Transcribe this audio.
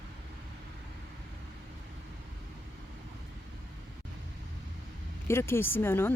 이렇게 있으면은.